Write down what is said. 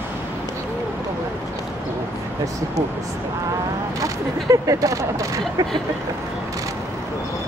아.